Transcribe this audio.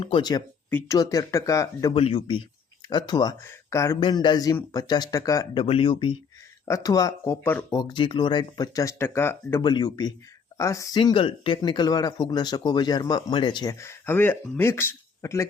Mancozeb 75% WP અથવા કાર્બેન્ડાઝિમ 50% WP અથવા copper ઓક્ઝીક્લોરાઇડ 50% WP. આ સિંગલ ટેકનિકલવાળા ફૂગનાશકો બજારમાં મળે છે. હવે મિક્સ એટલે.